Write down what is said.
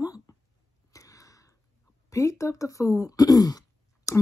Picked up the food.